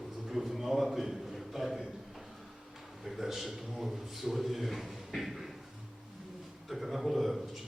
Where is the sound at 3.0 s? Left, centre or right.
Centre.